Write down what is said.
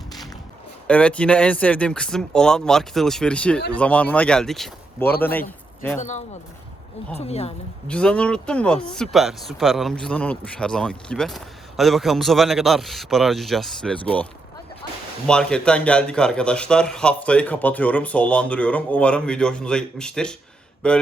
Evet, yine en sevdiğim kısım olan market alışverişi zamanına geldik. Bu arada ne? Ne? Cüzdan almadım. Unuttum yani. Cüzdanı unuttun mu? Süper, süper. Hanım cüzdanı unutmuş her zamanki gibi. Hadi bakalım bu sefer ne kadar para harcayacağız. Let's go. Marketten geldik arkadaşlar. Haftayı kapatıyorum, sonlandırıyorum. Umarım video hoşunuza gitmiştir. Böyle.